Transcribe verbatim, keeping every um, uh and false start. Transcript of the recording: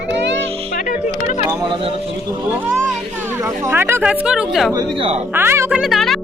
পাটা ঠিক করো। আমার আমি একটা ছবি তুলবো। হাঁটো, ঘাস কর, রুক যাও। আয়, ওখানে দাঁড়া।